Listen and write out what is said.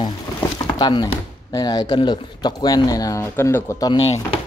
Tăn này, đây là cân lực tọc quen này là cân lực của ton ne.